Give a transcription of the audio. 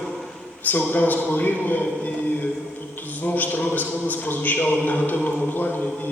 Всеукраїнського рівня, і тут знову ж Тернопільська область прозвучала в негативному плані.